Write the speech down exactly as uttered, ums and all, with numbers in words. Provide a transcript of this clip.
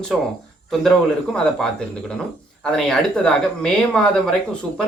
கொஞ்சம் தொந்தரவுகள் இருக்கும், அதை பார்த்து இருந்துக்கிடணும். அதனை அடுத்ததாக மே மாதம் வரைக்கும் சூப்பர்.